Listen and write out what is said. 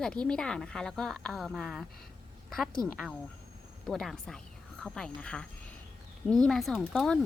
ที่ไม่ด่างนะคะ แล้วก็เอามา ทาบกิ่งเอา ตัวด่างใส่เข้าไปนะคะ มีมาสองต้น